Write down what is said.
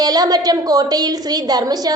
ചേലാമറ്റം കോട്ടയിൽ ശ്രീ ധർമ്മശാസ്താ.